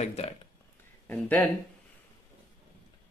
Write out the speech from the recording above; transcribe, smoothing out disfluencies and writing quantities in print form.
Like that. And then